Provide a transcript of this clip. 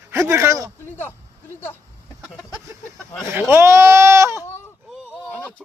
핸들 가. 끌린다, 끌린다. 어! 아니야.